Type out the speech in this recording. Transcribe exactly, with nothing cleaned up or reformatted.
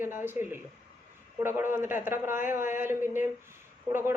ആവശ്യമില്ലല്ലോ. കൂടെ കൂടെ വന്നിട്ട് എത്ര പ്രായമായാലും പിന്നെയും കൂടെ കൂടെ.